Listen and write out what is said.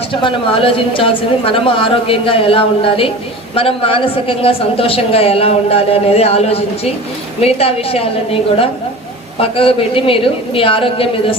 First మనం ఆలోచించాల్సింది మనము ఆరోగ్యంగా ఎలా ఉండాలి, మనం మానసికంగా సంతోషంగా ఎలా ఉండాలి అనేది ఆలోచించి మిగతా విషయాలన్నీ కూడా పక్కకు పెట్టి మీరు మీ ఆరోగ్యం మీద.